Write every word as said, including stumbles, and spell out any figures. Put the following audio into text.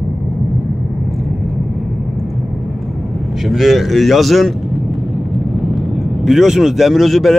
Şimdi yazın biliyorsunuz Demirözü Belediye